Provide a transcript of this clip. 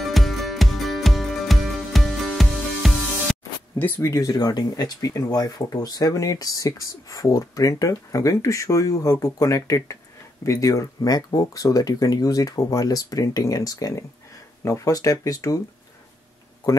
This video is regarding HP Envy Photo 7864 printer. I'm going to show you how to connect it with your MacBook so that you can use it for wireless printing and scanning. Now first step is to connect